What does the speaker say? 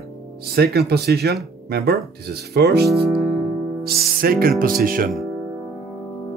Second position, remember, this is first, second position.